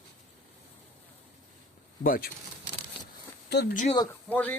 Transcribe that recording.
Бачимо. Тут бджілок може і